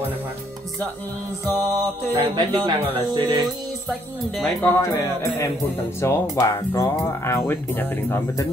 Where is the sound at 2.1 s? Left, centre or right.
Right.